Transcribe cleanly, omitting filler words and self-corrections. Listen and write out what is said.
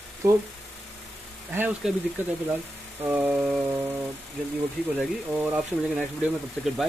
तो है उसका भी दिक्कत है फिलहाल, जल्दी वो ठीक हो जाएगी। और आपसे मिलेंगे नेक्स्ट वीडियो में, तब तक बाय।